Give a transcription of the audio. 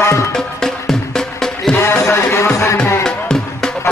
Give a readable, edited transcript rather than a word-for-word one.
ASI Kewal Singh ji.